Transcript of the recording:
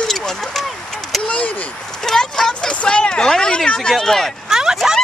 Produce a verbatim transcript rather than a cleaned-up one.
One. Delaney. Can I Thompson Square? Delaney needs to get one. I want Thompson.